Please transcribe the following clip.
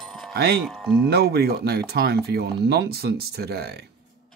Ain't nobody got no time for your nonsense today.